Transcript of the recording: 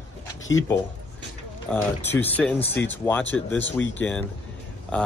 People to sit in seats, watch it this weekend.